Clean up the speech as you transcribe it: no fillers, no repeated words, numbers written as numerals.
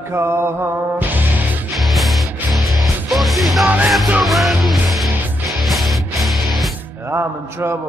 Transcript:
Call home, but she's not answering. I'm in trouble.